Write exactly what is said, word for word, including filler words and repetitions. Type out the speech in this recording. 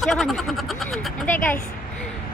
Yun. Hindi guys.